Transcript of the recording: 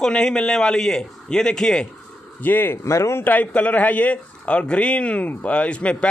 नहीं मिलने वाली। ये देखिए, ये maroon type colour है ये, और ग्रीन इसमें।